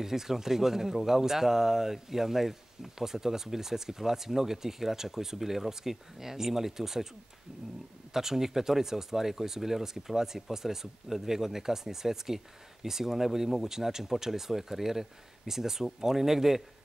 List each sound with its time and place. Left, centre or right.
0.0 s speech: centre
8.1 s speech: centre